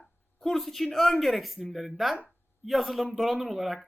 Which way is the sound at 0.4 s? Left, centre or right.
Centre.